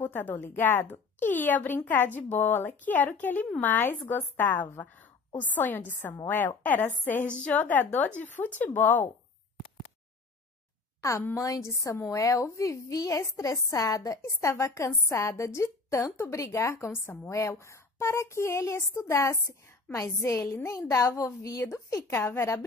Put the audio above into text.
Computador ligado e ia brincar de bola, que era o que ele mais gostava. O sonho de Samuel era ser jogador de futebol. A mãe de Samuel vivia estressada, estava cansada de tanto brigar com Samuel para que ele estudasse, mas ele nem dava ouvido, ficava era.